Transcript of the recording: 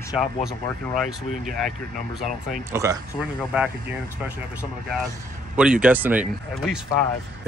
Shop wasn't working right, so we didn't get accurate numbers, I don't think. Okay. So we're gonna go back again, especially after some of the guys. What are you guesstimating? At least 5.